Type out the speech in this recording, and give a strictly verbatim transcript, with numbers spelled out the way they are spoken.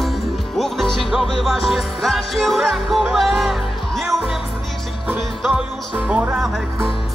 Główny księgowy właśnie stracił rachubę. Nie umiem zliczyć, który to już poranek.